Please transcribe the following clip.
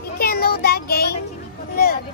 You can know that game. Look.